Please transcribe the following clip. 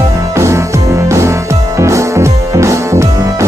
(no speech)